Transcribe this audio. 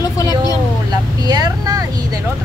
Fue la pierna. La pierna y del otro.